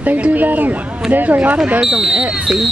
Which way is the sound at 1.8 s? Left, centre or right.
Centre.